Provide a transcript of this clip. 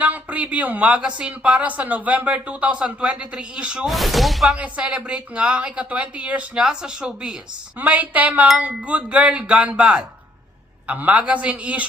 Ng preview magazine para sa November 2023 issue upang i-celebrate nga ang ika-20 years niya sa showbiz. May temang Good Girl Gone Bad. Ang magazine issue.